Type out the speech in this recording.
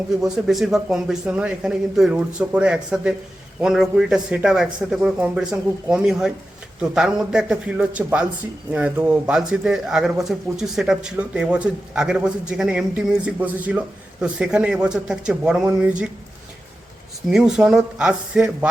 বসে বেশিরভাগ কম্পিটিশন হয়। এখানে কিন্তু ওই রোড শো করে একসাথে 15-20টা সেট আপ একসাথে করে কম্পিটিশান খুব কমই হয়। তো তার মধ্যে একটা ফিল্ড হচ্ছে বালসি। তো বালসিতে আগের বছর প্রচুর সেট আপ ছিল। তো এবছর, আগের বছর যেখানে এমটি মিউজিক বসেছিল, তো সেখানে এবছর থাকছে বর্মন মিউজিক। নিউ সনদ আসছে।